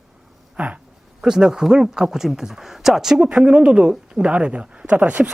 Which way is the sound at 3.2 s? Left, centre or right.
Right.